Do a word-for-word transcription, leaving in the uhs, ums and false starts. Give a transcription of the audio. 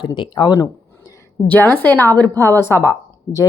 అవును, జనసేన ఆవిర్భావ సభ. జై.